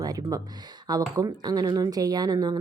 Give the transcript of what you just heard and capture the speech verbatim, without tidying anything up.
വരുമ്പം അവൾക്കും അങ്ങനെയൊന്നും ചെയ്യാനൊന്നും.